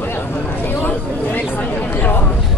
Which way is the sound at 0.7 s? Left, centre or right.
Left.